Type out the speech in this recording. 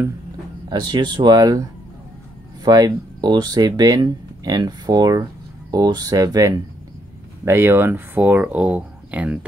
As usual, 507 and 407. Dayon 40 and